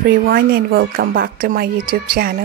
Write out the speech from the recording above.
Everyone, and welcome back to my YouTube channel.